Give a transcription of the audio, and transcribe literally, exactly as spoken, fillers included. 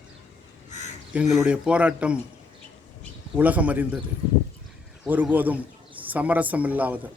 எங்களுடைய போராட்டம் உலகம் அறிந்தது. ஒருபோதும் சமரசம் இல்லாத.